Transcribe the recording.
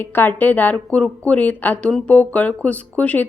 काटेदार, कुरकुरीत, आतून पोकळ, खुसखुशीत.